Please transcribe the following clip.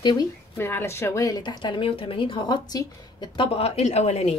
تستوي من على الشوايه اللي تحت على 180. هغطي الطبقة الأولانية.